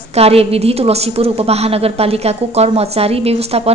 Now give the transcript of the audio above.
कार्यविधि तुलसीपुर उपमहानगरपालिकाको कर्मचारी व्यवस्थापन।